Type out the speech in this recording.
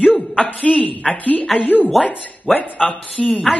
You. Aki. Aki, are you? What? What? Aki. Are